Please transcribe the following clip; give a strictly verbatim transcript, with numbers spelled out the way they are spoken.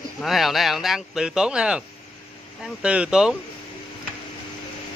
Nó thấy không, thấy không, đang từ tốn thấy không? Đang từ tốn.